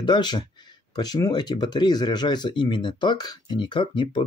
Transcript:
Дальше, почему эти батареи заряжаются именно так, а никак не по.